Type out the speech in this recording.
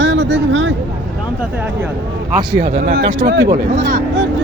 দাম চাচ্ছে 80,000। 80,000 না? কাস্টমার কি বলে?